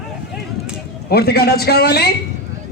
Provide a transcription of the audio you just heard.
పూర్తిగా టచ్ కావాలి.